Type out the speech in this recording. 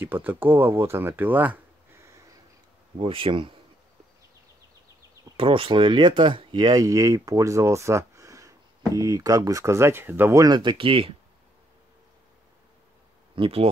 Типа такого. Вот она пила. В общем, прошлое лето я ей пользовался. И, как бы сказать, довольно-таки неплохо.